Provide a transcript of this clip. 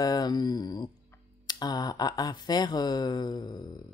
à faire.